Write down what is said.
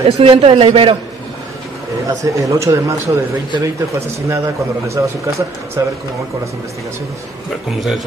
Estudiante de la Ibero. El 8 de marzo del 2020 fue asesinada cuando regresaba a su casa. Saber cómo van con las investigaciones. Como ustedes.